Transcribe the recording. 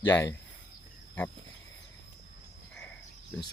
ใหญ่ ครับ เป็น